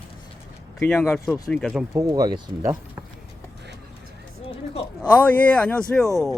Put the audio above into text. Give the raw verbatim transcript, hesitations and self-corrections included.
그냥 갈 수 없으니까 좀 보고 가겠습니다. 아, 예, 안녕하세요.